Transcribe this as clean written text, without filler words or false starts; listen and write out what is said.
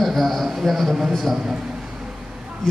Yang agama Islam.